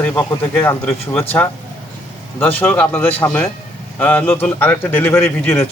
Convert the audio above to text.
পক্ষ থেকে আন্তরিক শুভেচ্ছা। দর্শক, আপনাদের সামনে নতুন আরেকটা ডেলিভারি ভিডিও নিয়ে।